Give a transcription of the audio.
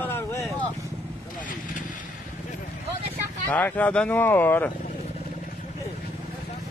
Tá dando uma hora.